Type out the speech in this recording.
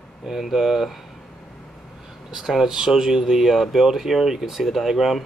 And just kind of shows you the build here. You can see the diagram.